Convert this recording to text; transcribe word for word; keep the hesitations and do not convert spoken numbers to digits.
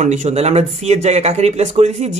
Condition. তাহলে আমরা C এর জায়গায় কাকে রিপ্লেস করে দিছি?